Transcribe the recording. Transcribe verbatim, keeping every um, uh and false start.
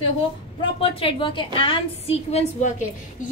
हो, proper thread work है and sequence work है।